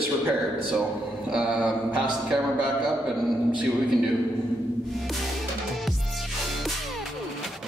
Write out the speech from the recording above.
Repaired. So pass the camera back up and see what we can do.